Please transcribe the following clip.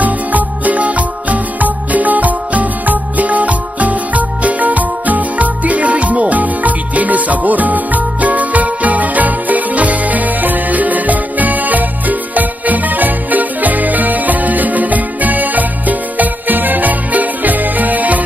Tiene ritmo y tiene sabor.